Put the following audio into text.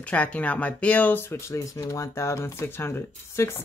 Subtracting out my bills, which leaves me 1,606.